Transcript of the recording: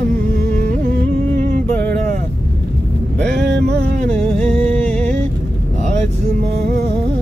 बडा बेमान है आजमा।